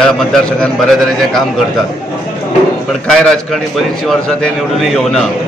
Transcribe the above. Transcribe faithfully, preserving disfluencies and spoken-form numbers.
ह्या मतदारसंघान बऱ्या तरेचें काम करतात, पण कांय राजकारणी बरीचशीं वर्सां ते निवडूनय येवना.